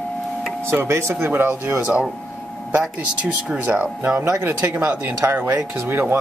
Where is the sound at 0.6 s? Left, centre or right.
Right.